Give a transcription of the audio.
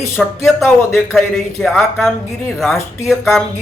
શક્યતાઓ દેખાઈ રહી છે. આ કામગીરી રાષ્ટ્રીય કામગીરી.